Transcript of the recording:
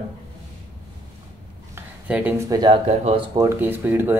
Settings पे जाकर hotspot की स्पीड को।